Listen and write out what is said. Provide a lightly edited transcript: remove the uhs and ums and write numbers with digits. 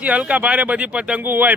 હલકા ભારે બધી પતંગો હોય.